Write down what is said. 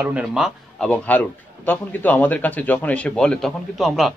হারুনের মা এবং হারুন, তখন কিন্তু আমাদের কাছে যখন এসে বলে, তখন কিন্তু আমরা